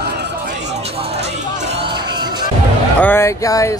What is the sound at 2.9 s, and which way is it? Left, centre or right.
Speech, centre.